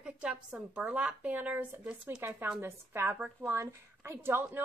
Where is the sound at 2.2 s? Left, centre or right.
Right.